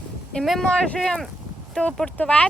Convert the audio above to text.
І ми можемо телепортувати.